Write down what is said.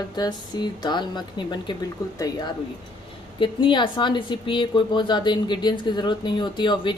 ज़बरदस्त सी दाल मखनी बनके बिल्कुल तैयार हुई। कितनी आसान रेसिपी है, कोई बहुत ज़्यादा इंग्रेडिएंट्स की ज़रूरत नहीं होती और वेज।